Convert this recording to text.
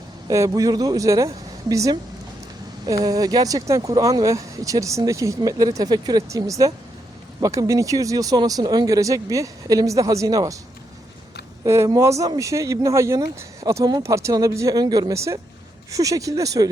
Buyurduğu üzere bizim gerçekten Kur'an ve içerisindeki hikmetleri tefekkür ettiğimizde bakın 1200 yıl sonrasını öngörecek bir elimizde hazine var. Muazzam bir şey İbn Hayyan'ın atomun parçalanabileceği öngörmesi şu şekilde söylüyor.